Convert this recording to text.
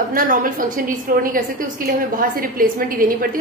अपना normal function restore नहीं कर सकते, उसके लिए हमें बाहर से रिप्लेसमेंट ही देनी पड़ती है।